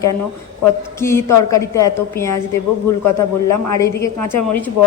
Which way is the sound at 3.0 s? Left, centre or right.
Left.